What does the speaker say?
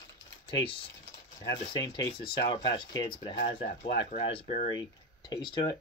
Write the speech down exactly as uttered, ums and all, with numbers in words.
Taste, it had the same taste as Sour Patch Kids, but it has that black raspberry taste to it.